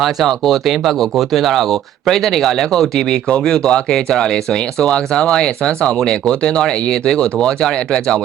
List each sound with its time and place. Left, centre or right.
0.0 s speech: centre